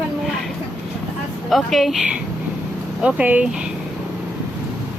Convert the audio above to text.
Okay. Okay.